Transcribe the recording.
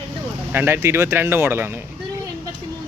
2022 മോഡലാണ്. ഇതൊരു 83.